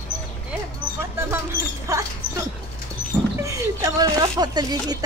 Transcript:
Estamos en una foto, viejita.